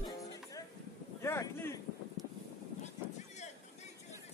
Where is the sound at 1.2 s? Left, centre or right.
Centre.